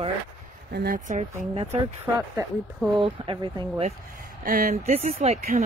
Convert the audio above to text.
And that's our thing. That's our truck that we pull everything with. And this is like kind